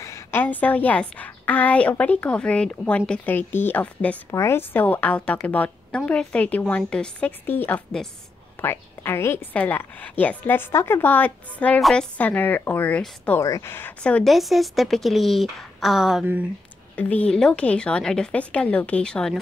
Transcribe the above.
And so yes, I already covered 1 to 30 of this part, so I'll talk about number 31 to 60 of this part. Alright, so yes, let's talk about service center or store. So this is typically the location or the physical location.